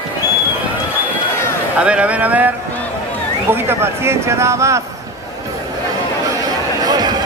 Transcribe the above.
A ver, a ver, a ver. Un poquito de paciencia nada más.